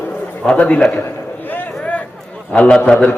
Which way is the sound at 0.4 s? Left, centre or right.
Left.